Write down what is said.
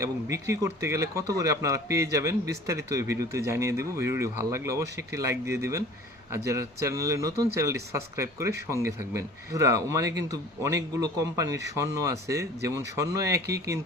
এবং বিক্রি করতে গেলে কত করে আপনারা পেয়ে যাবেন বিস্তারিত এই ভিডিওতে জানিয়ে দেবো। ভিডিওটি ভালো লাগলে অবশ্যই একটি লাইক দিয়ে দিবেন, আর যারা চ্যানেলে নতুন চ্যানেলটি সাবস্ক্রাইব করে সঙ্গে থাকবেন। বন্ধুরা, ওমানে কিন্তু অনেকগুলো কোম্পানির স্বর্ণ আছে, যেমন স্বর্ণ একই কিন্তু।